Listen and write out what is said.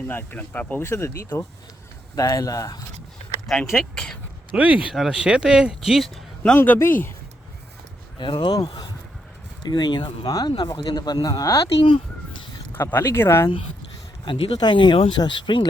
Na pinagpapawisan na dito dahil time check. Uy, alas 7, jeez, ng gabi. Pero tignan niyo naman, napakaganda pa ng ating kapaligiran. Andito tayo ngayon sa Spring.